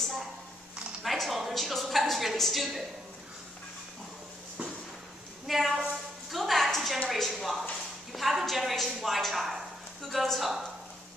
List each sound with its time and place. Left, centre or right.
1.0 s a woman's voice: centre
5.5 s a woman's voice: centre